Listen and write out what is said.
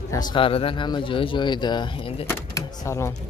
Tashqaridan hamma joyi joyida. Endi salon.